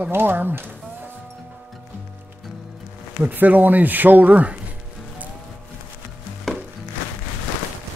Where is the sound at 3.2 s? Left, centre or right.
Right.